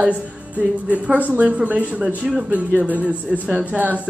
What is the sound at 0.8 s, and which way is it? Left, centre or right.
Speech, right.